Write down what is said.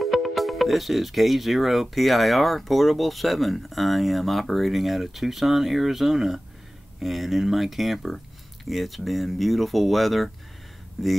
This is K0PIR Portable 7. I am operating out of Tucson, Arizona, and in my camper. It's been beautiful weather. The